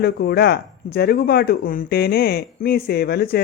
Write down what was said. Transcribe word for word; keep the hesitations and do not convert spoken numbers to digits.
కూడా జరుగుబాటు ఉంటేనే మీ సేవలు.